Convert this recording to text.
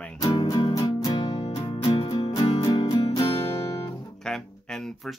Okay, and for